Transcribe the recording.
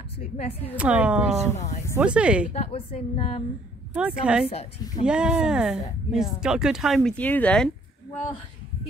Absolute mess. He was very brutalised. Was he? But that was in Somerset. He comes from Somerset. He's got a good home with you then. Well,